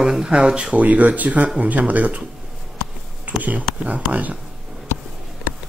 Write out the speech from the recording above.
它要求一个积分，我们先把这个图形给它画一下。